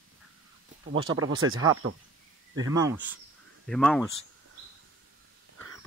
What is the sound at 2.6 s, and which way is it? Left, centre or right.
Speech, centre.